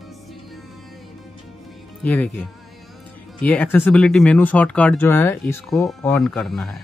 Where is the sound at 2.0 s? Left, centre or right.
Centre.